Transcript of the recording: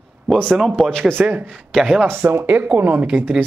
Você não pode esquecer que a relação econômica entre